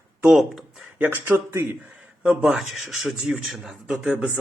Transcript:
Тобто, якщо ти бачиш, що дівчина до тебе